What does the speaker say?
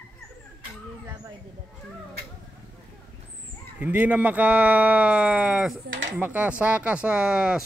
Hindi na makasaka sa.